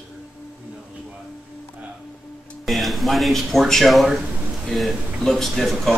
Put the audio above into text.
Or who knows what. And my name's Portscheller. It looks difficult.